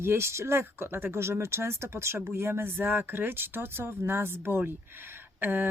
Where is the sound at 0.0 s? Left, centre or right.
Right.